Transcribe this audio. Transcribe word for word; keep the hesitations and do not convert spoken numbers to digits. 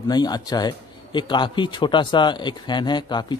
उतना ही अच्छा है। ये काफ़ी छोटा सा एक फैन है, काफ़ी।